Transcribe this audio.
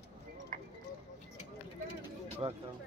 Bak.